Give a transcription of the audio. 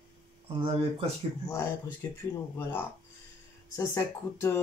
On en avait presque plus. Ouais, presque plus, donc voilà. Ça coûte.